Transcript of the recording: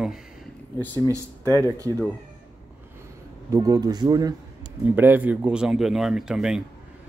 Esse mistério aqui do gol do Júnior. Em breve, o golzão do Enorme também.